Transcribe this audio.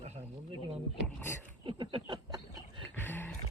বলবে কি মানুষ?